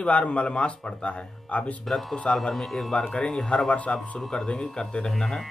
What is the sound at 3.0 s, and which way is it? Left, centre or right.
Speech, centre.